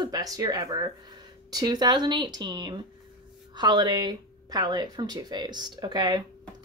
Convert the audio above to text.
The best year ever. 2018 holiday palette from Too Faced, okay?